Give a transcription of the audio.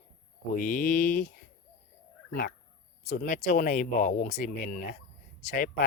ปุ๋ย หมัก สูตรแม่โจ้ในบ่อวงซีเมนต์นะใช้ไป